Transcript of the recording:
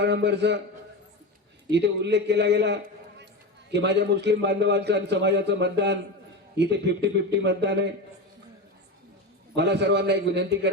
नंबरचा इथे उल्लेख केला गेला की माझ्या मुस्लिम बांधवांचं आणि समाजाचं मतदान इथे 50-50 मतदान आहे. मला सर्वांना एक विनंती.